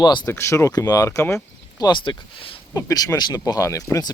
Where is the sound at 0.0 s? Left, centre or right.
Left.